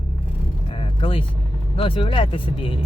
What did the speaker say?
Колись, ну ось уявляєте собі,